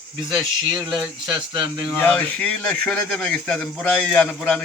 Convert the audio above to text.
Bize şiirle seslendin Ya abi. şiirle şöyle demek istedim. Burayı yani buranın.